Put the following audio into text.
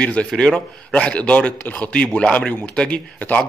زي فيريرا. راحت إدارة الخطيب والعمري ومرتجي اتعاقدوا.